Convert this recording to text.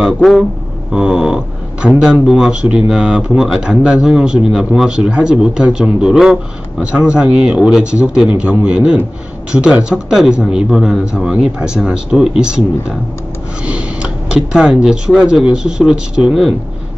불구하고 단단 봉합술이나 단단 성형술이나 봉합술을 하지 못할 정도로 창상이 오래 지속되는 경우에는 2달, 석 달 이상 입원하는 상황이 발생할 수도 있습니다. 기타 이제 추가적인 수술 후 치료는